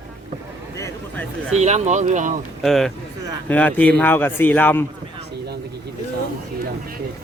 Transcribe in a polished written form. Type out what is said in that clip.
สี่ลำบ่เรือเฮา เออ เฮือทีมเฮากับสี่ลำ สี่ลำ ตะกี้คิดไปสาม สี่ลำ โอเค